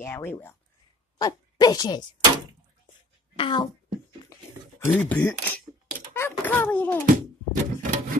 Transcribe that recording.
Yeah, we will. What bitches? Ow. Hey, bitch. I'm coming in.